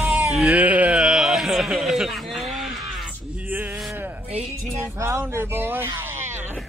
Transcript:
Yeah. Yeah. 18 pounder, boy.